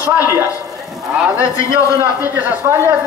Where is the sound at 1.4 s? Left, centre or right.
Left.